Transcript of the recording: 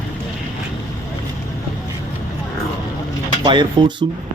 ഫയർഫോഴ്സും.